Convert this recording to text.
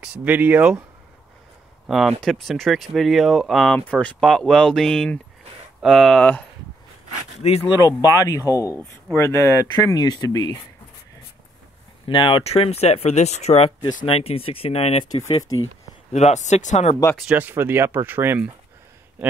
Video, tips and tricks video for spot welding these little body holes where the trim used to be. Now, a trim set for this truck, this 1969 F-250, is about 600 bucks just for the upper trim.